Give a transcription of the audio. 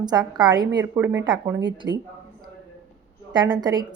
काळी मिरपूड मी टाकून घेतली. त्यानंतर एक